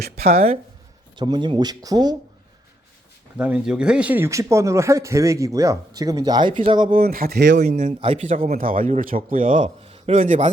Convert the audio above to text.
58, 전무님 59, 그 다음에 이제 여기 회의실이 60번으로 할 계획이고요. 지금 이제 IP 작업은 다 되어 있는, IP 작업은 다 완료를 졌고요. 그리고 이제